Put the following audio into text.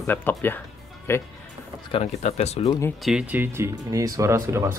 Laptop ya. Oke. Sekarang kita tes dulu nih, C C C. Ini suara sudah masuk.